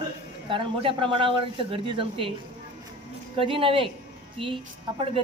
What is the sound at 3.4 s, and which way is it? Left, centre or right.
Speech, right.